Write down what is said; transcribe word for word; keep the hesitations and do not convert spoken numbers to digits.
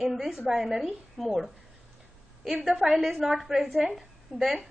In this binary mode. If the file is not present, then.